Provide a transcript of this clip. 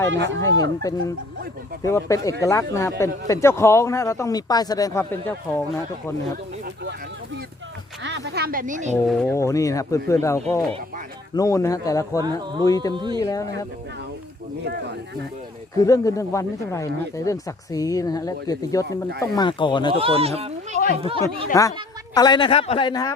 นะฮะให้เห็นเป็น เรียกว่าเป็นเอกลักษณ์นะฮะเป็นเจ้าของนะเราต้องมีป้ายแสดงความเป็นเจ้าของนะทุกคนนะครับ ไปทำแบบนี้นี่ โอ้นี่นะครับเพื่อนๆเราก็ นู่นนะฮะแต่ละคนนะลุยเต็มที่แล้วนะครับ นะคือเรื่องเงินรางวัลไม่เท่าไหร่นะฮะแต่เรื่องศักดิ์ศรีนะฮะและเกียรติยศนี่มันต้องมาก่อนนะทุกคนนะครับ ฮะอะไรนะครับอะไรนะครับ